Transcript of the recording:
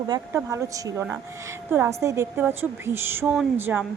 খুব একটা ভালো ছিল না। তো রাস্তায় দেখতে পাচ্ছ ভীষণ জ্যাম।